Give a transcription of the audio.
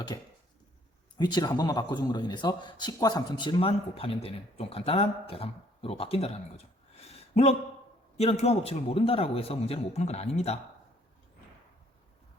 이렇게 위치를 한 번만 바꿔줌으로 인해서 10과 3.7만 곱하면 되는 좀 간단한 계산으로 바뀐다라는 거죠. 물론 이런 교환 법칙을 모른다라고 해서 문제를 못 푸는 건 아닙니다.